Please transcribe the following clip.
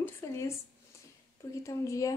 Muito feliz porque tá um dia.